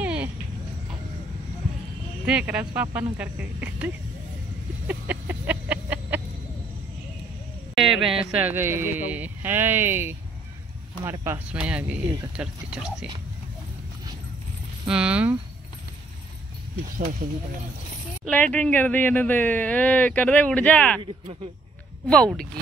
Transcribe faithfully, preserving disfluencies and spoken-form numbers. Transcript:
देख रहा पापा ने करके। ए भैंस आ गई है, हमारे पास में आ गई है तो चरती चरती। हम्म लैटरिन कर दी इन्होंने, कर दे, उड़ जा, वो उड़ गई।